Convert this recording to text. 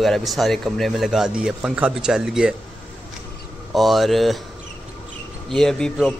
वगैरह भी सारे कमरे में लगा दी है, पंखा भी चल गया है। और ये अभी प्रॉपर।